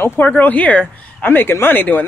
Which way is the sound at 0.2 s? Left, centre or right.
Left.